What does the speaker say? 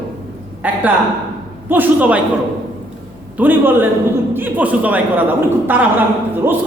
একটা পশু জবাই করো। তো উনি বললেন, হুজুর কি পশু জবাই করা যায়? উনি খুব তাড়াহুড়া করতেছে। রসুল।